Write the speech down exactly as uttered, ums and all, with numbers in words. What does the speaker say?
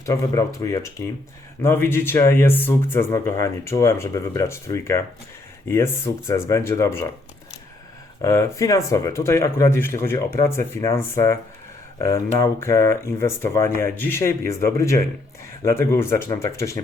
Kto wybrał trójeczki? No widzicie, jest sukces, no kochani. Czułem, żeby wybrać trójkę. Jest sukces, będzie dobrze. E, Finansowy. Tutaj akurat jeśli chodzi o pracę, finanse, e, naukę, inwestowanie, dzisiaj jest dobry dzień. Dlatego już zaczynam tak wcześnie.